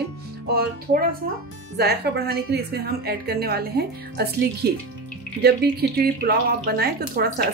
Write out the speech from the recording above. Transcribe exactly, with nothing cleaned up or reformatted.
और थोड़ा सा जायका बढ़ाने के लिए इसमें हम ऐड करने वाले हैं असली घी। जब भी खिचड़ी पुलाव आप बनाएं तो थोड़ा सा।